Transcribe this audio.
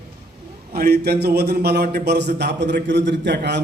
आणि त्यांचं वजन मला वाटते बरंचसं 10-15 किलो तरी त्या काळामध्ये.